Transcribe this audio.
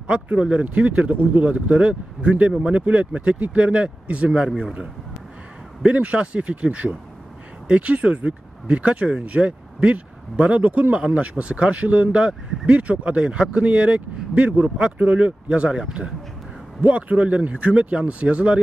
Aktrollerin Twitter'da uyguladıkları gündemi manipüle etme tekniklerine izin vermiyordu. Benim şahsi fikrim şu. Ekşi Sözlük birkaç ay önce bir bana dokunma anlaşması karşılığında birçok adayın hakkını yiyerek bir grup aktrolü yazar yaptı. Bu aktrollerin hükümet yanlısı yazılar